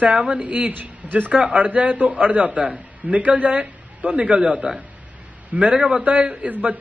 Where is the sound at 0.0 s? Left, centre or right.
Right.